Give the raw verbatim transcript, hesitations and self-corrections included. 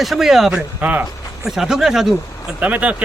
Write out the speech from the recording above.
સમય આપણે. હા. પણ સાધુ કે ના સાધુ? પણ તમે તો.